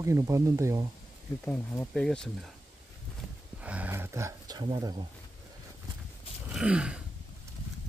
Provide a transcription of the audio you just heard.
보기는 봤는데요. 일단 하나 빼겠습니다. 아따, 참하다고.